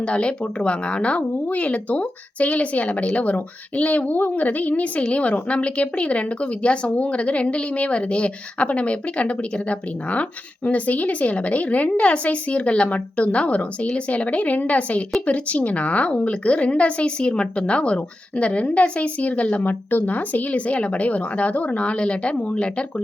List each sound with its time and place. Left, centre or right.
0.0 s speech: left
19.6 s speech: left